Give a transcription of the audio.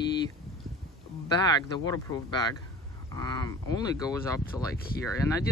The bag, the waterproof bag, only goes up to like here, and I did.